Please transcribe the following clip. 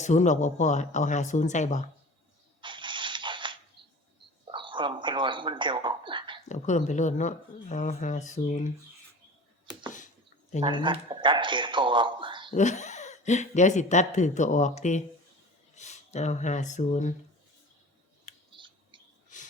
0 ออกบ่พ่อ เอา 50 ใส่บ่ เพิ่มไปโลดมันเดียวออก เอาเพิ่มไปโลดเนาะ เอา 50 เป็นหยังนะ ตัดถืกตัวออก เดี๋ยวสิตัดถืกตัวออกติ เอา 50